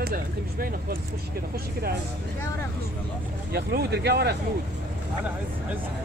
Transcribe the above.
انت مش باينة خالص، خش كده خش كده يا عز. يا خلود ارجع ورا يا خلود. تعالى عز عز.